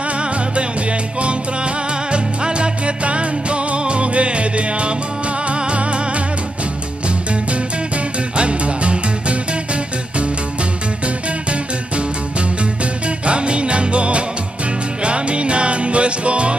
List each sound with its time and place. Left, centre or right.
1.2 s music: right
8.4 s music: right
13.2 s music: right